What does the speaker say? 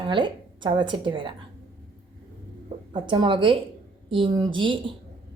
ഞങ്ങൾ ചതച്ചിട്ട് വരാം. പച്ചമുളക്, ഇഞ്ചി.